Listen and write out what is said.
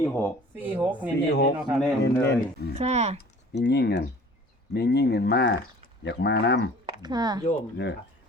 46 46 เน้นๆ เนาะครับ เน้นเลย ค่ะ มียิ่งนั่น มียิ่งนั่นมา อยากมานำ ค่ะ โยม เออ